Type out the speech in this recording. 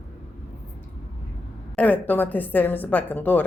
Evet, domateslerimizi bakın doğradık.